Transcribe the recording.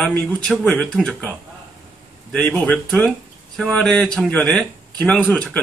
대한민국 최고의 웹툰 작가 네이버 웹툰 생활의 참견의 김향수 작가.